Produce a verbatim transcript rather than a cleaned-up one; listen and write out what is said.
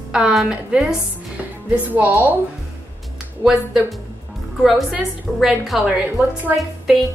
Um, this, this wall was the grossest red color. It looked like fake